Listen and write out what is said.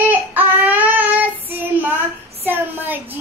आसमां समझ।